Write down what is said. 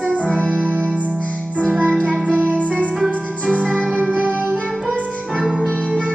Ziua chiar de s-a scurs și soarele i-a pus lumina.